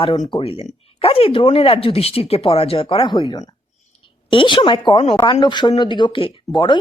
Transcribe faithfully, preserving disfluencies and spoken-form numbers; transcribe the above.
করিলেন। কাজেই দ্রোণের আর যুধিষ্ঠিরকে পরাজয় করা হইল না। এই সময় কর্ণ পাণ্ডব সৈন্যদিগকে বড়ই।